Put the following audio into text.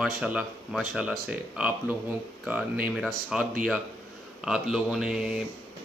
माशाल्लाह माशाल्लाह से आप लोगों का ने मेरा साथ दिया, आप लोगों ने।